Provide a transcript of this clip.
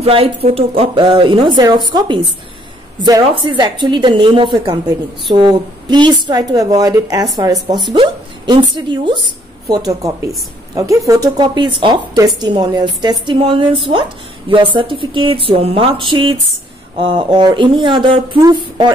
Write Xerox copies. Xerox is actually the name of a company. So please try to avoid it as far as possible. Instead, use photocopies. Okay, photocopies of testimonials. Testimonials what? Your certificates, your mark sheets, or any other proof or